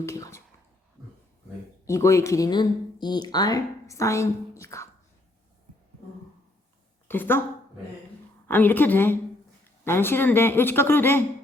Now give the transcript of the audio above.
이렇게 해가지고. 네. 이거의 길이는 2R 사인 2각. 됐어? 네. 아니 이렇게 돼. 난 싫은데 이거 직각 그려도 돼.